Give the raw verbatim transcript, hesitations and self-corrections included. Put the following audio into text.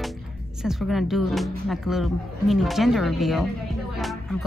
Since we're gonna do like a little mini gender reveal, I'm